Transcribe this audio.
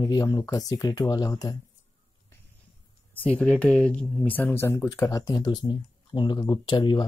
भी हम लोग का सीक्रेट वाला होता है, सीक्रेट मिशन उशन कुछ कराते हैं तो उसमें उन लोग का गुप्तचर विभाग।